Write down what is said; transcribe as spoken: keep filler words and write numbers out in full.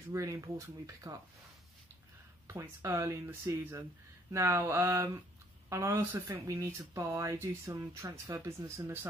It's really important we pick up points early in the season. Now, um, and I also think we need to buy, do some transfer business in the summer.